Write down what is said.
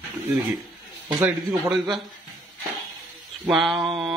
దీనికి ఒకసారి ఇటు ఫోటో తీసా.